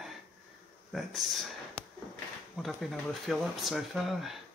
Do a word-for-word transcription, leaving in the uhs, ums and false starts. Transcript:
That's what I've been able to fill up so far.